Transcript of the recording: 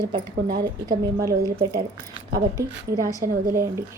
పట్టుకున్నారు, ఇక మిమ్మల్ని వదిలిపెట్టారు. కాబట్టి నిరాశను వదిలేయండి.